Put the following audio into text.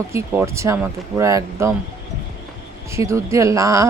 কি করছে আমাকে, পুরো একদম সিঁদুর দিয়ে লাল।